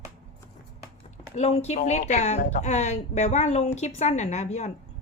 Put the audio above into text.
ลงคลิปลิสต์ ลงคลิปไหนครับ แบบว่าลงคลิปสั้นน่ะนะพี่ยอด